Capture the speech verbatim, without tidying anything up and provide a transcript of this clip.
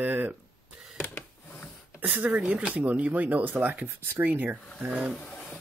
Uh, this is a really interesting one. You might notice the lack of screen here. Um,